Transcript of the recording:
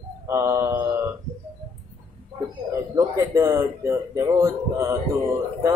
Blockade the road to tell.